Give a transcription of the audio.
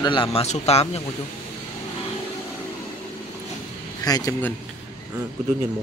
Đó là mã số 8 nha cô chú. 200.000. Cô chú nhìn một.